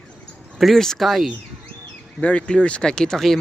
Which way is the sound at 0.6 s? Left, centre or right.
Centre.